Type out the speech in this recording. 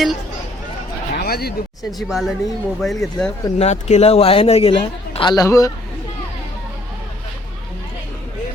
त्यांची बालानी मोबाईल घेतला, पण नात केला, वाया नाही गेला, आला व.